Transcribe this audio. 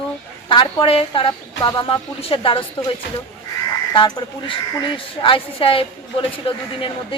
তারপরে তারা বাবা মা পুলিশের দ্বারস্থ হয়েছিল। তারপরে পুলিশ আইসি সাহেব বলেছিল দুদিনের মধ্যে।